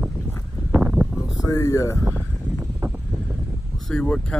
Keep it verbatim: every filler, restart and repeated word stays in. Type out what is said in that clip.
We'll see. Uh, we'll see what kind.